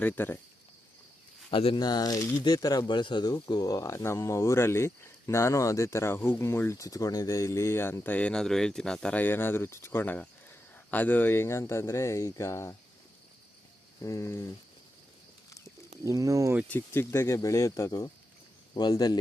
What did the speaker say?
ಕರೀತಾರೆ. ಅದನ್ನು ಇದೇ ಥರ ಬಳಸೋದು ನಮ್ಮ ಊರಲ್ಲಿ. ನಾನು ಅದೇ ಥರ ಹೂವು ಮುಳ್ಳು ಚುಚ್ಕೊಂಡಿದೆ ಇಲ್ಲಿ ಅಂತ ಏನಾದರೂ ಹೇಳ್ತೀನಿ. ಆ ಥರ ಏನಾದರೂ ಚುಚ್ಕೊಂಡಾಗ ಅದು ಹೆಂಗಂತಂದರೆ, ಈಗ ಇನ್ನೂ ಚಿಕ್ಕ ಚಿಕ್ಕದಾಗೆ ಬೆಳೆಯುತ್ತದು ಹೊಲದಲ್ಲಿ.